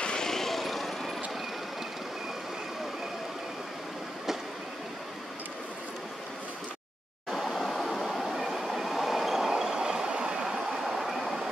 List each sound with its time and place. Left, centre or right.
0.0 s vehicle: left
0.3 s vehicle: centre
7.2 s train: centre